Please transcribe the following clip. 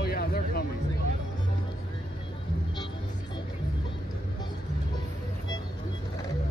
Oh yeah, they're coming.